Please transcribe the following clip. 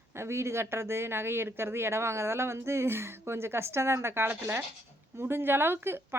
வீடு கட்டுறது, நகை எடுக்கிறது, இடம் வாங்குறதெல்லாம் வந்து கொஞ்சம் கஷ்டம் தான் இந்த காலத்தில். முடிஞ்ச அளவுக்கு.